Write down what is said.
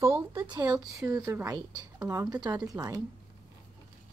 Fold the tail to the right along the dotted line.